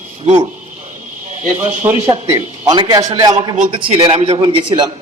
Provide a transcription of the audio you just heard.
গুড়, এরপর সরিষার তেল। অনেকে আসলে আমাকে বলতেছিলেন, আমি যখন গেছিলাম।